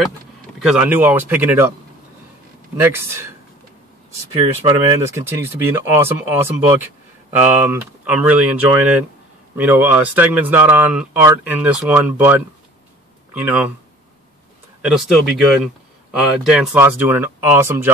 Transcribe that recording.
It because I knew I was picking it up. Next, Superior Spider-Man. This continues to be an awesome, awesome book. I'm really enjoying it. You know, Stegman's not on art in this one, but, you know, it'll still be good. Dan Slott's doing an awesome job.